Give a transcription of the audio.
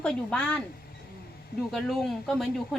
ก็อยู่บ้าน อยู่กับลุงก็เหมือนอยู่คน